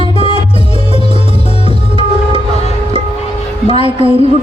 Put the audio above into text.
Bye कैरी.